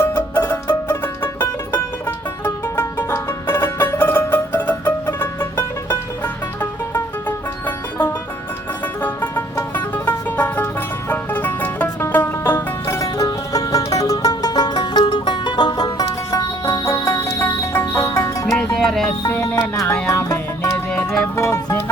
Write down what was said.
নিজের চিনে নাই আমি, নিজের বুঝি।